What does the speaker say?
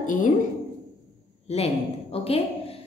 In length. Okay.